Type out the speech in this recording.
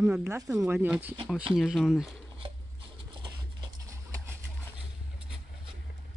Nad lasem ładnie ośnieżony.